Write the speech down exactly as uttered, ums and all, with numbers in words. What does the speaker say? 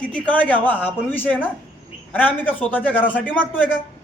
किती काळ घ्यावा हा पण विषय आहे ना. अरे, आम्ही का स्वतःच्या घरासाठी मागतोय का?